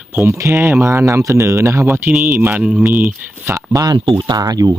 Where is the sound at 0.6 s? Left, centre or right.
Right.